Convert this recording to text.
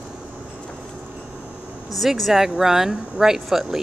Zigzag run, right foot lead.